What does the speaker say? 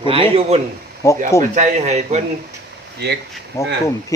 หาอยู่พุ่น 6 ทุ่ม เดี๋ยวไปใส่ให้เพิ่นอีก 6 ทุ่ม